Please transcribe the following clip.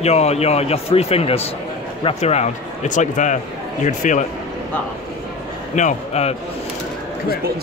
Your three fingers wrapped around. It's like there. You can feel it. No. Come here.